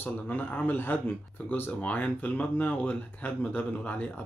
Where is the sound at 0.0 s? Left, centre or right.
Left.